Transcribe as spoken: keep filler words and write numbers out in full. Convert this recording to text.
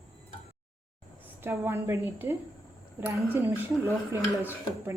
Stove on பண்ணிவிட்டு ஒரு அஞ்சு நிமிஷம் லோ ஃப்ளேமில் வச்சு குக் பண்ணி.